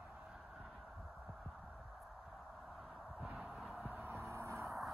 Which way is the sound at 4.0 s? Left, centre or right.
Right.